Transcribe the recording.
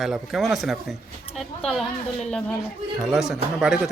আপু, কেমন আছেন আপনি? এই তো আলহামদুলিল্লাহ ভালো। ভালো আছেন। আপনার বাড়ি কোথায়?